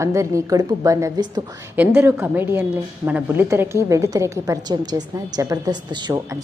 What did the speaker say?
అందరినీ కడుపుబ్బా నవ్విస్తూ ఎందరో కమేడియన్లే మన బుల్లితెరకి వెండితెరకి పరిచయం చేసిన జబర్దస్త్ షో అని.